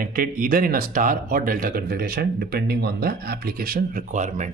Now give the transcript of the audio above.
Connected either in a star or delta configuration depending on the application requirement.